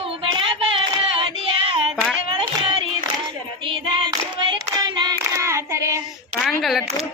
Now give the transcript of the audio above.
બડા બળદિયા દેવળ કરી દર્શન દીધા દ્વારકાના નાથ રે. ભાંગલ.